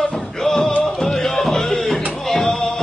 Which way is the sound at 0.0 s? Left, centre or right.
Centre.